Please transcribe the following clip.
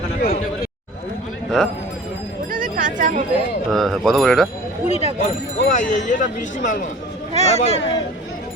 হ্যাঁ। ওটাতে কাঁচা হবে। হ্যাঁ, কত করে এটা? 20 টাকা। এটা মিষ্টি মাল। হ্যাঁ।